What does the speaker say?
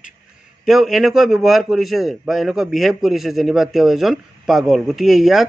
তেওঁ এনেকুৱা ব্যৱহাৰ কৰিছে বা এনেকুৱা বিহেভ কৰিছে যেনিবা তেওঁ এজন পাগল। গতিকে ইয়াত।